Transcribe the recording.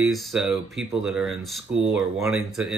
So people that are in school or wanting to